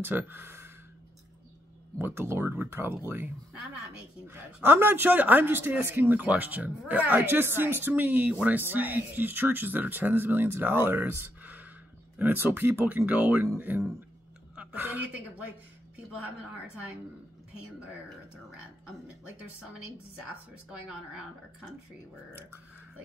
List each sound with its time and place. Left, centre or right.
0.0 s speech: right
2.0 s speech: right
4.6 s speech: right
14.5 s a woman's voice: centre